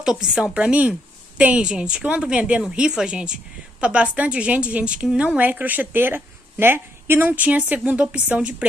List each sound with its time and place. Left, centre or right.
0.0 s a woman's voice: centre